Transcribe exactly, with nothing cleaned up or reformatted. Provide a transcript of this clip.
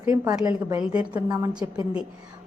Cream పార్లర్కి బయలుదేరుతున్నామని చెప్పింది.